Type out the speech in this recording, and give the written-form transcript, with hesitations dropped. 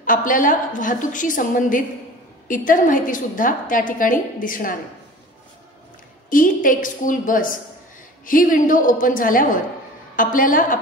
आपल्याला वाहतूकशी संबंधित इतर माहितीसुद्धा त्या ठिकाणी दिसणार आहे. E take school bus ही विंडो ओपन झाल्यावर आपल्याला.